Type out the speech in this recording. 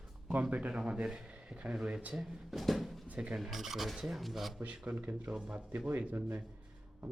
Computer আমাদের এখানে রয়েছে, সেকেন্ড হ্যান্ড রয়েছে। আমরা প্রশিক্ষণ কেন্দ্র বাদ দেবো, এই জন্যে।